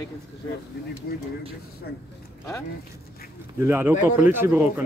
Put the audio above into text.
Jullie hadden ook al politiebureau kunnen.